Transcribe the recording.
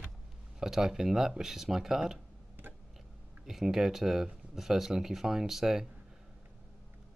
If I type in that, which is my card, you can go to the first link you find, say.